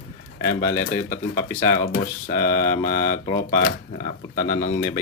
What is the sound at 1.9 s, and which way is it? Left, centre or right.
Speech, left.